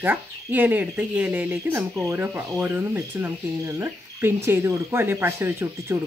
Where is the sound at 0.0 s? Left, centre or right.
Right.